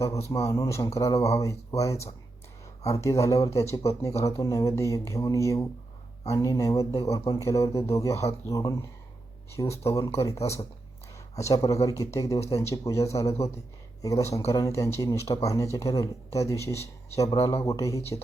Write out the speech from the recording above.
भस्म आणून शंकराला वाहायचा. आरती झाल्यावर त्याची पत्नी घरातून नैवेद्य घेऊन येई आणि नैवेद्य अर्पण केल्यावर ते दोघे हात जोडून शिवस्तवन करीत असत. अशा प्रकारे कित्येक दिवस त्यांची पूजा चालत होती. एकदा शंकराने त्यांची निष्ठा पाहण्याचे ठरवले. त्या दिवशी शबराला कुठेही चिता.